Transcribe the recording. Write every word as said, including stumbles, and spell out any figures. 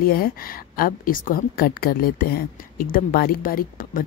लिया है। अब इसको हम कट कर लेते हैं, एकदम बारीक बारीक।